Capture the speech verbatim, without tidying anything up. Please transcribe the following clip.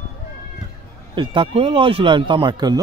Ele tá com o relógio lá, não tá marcando não?